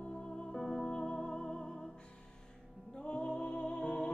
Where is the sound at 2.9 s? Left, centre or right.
Left.